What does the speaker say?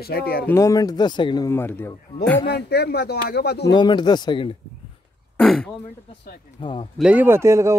9 minute 10 second में मार दिया। 9 मिनट में तो आ गया। 9 minute 10 second. 9 minute 10 second. हाँ, ले ये तेल का।